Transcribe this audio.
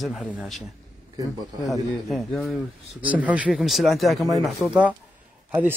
ما حليناهاش. كاين. هذه سمحوش فيكم، السلعة نتاعكم هاي محطوطة هذه.